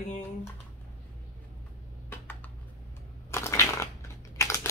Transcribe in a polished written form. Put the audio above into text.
Again.